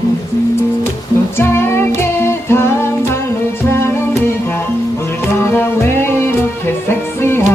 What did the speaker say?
또 짧게 단발로 자른 네가 오늘따라 왜 이렇게 섹시하.